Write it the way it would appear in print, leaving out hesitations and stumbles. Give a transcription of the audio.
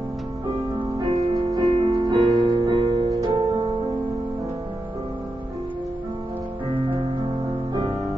(no speech)